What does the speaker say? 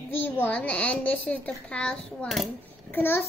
V1 and this is the Pulse 1. You can also